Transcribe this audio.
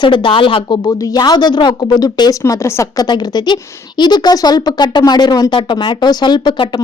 ದಾಲ್ ಹಾಕೋಬಹುದು, ಯಾವ್ದಾದ್ರು ಹಾಕೋಬಹುದು, ಟೇಸ್ಟ್ ಮಾತ್ರ ಸಖತ್ತಾಗಿರ್ತೈತಿ. ಇದಕ್ಕೆ ಸ್ವಲ್ಪ ಕಟ್ ಮಾಡಿರುವಂಥ ಟೊಮ್ಯಾಟೊ, ಸ್ವಲ್ಪ ಕಟ್.